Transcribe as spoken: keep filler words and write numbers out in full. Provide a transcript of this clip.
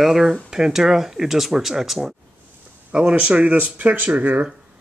Other Pantera, it just works excellent. I want to show you this picture here.